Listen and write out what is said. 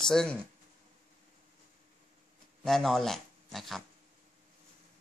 ซึ่ง แน่นอนแหละนะครับ